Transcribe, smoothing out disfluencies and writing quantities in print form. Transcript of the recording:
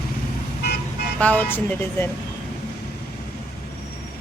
బాగా వచ్చింది డిజైన్.